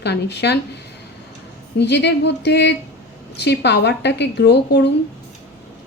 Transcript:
Connection. নিজেদের মধ্যে সেই পাওয়ারটাকে গ্রো করুন।